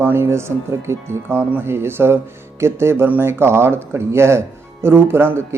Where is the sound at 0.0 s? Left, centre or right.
Right.